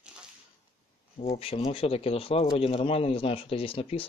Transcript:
В общем, ну все-таки зашла вроде нормально, не знаю, что-то здесь написано.